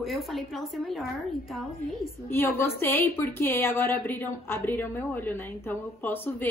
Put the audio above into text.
Eu falei pra ela ser melhor e tal, e é isso. E eu gostei porque agora abriram meu olho, né? Então eu posso ver.